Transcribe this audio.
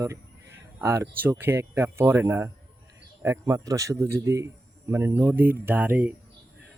আর চোখে একটা পড়ে না, একমাত্র শুধু যদি মানে নদীর ধারে।